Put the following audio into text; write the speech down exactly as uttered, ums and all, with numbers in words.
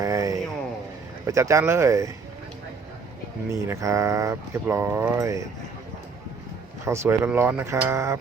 ไปจัดจานเลย นี่นะครับ เรียบร้อย ข้าวสวยร้อนๆนะครับ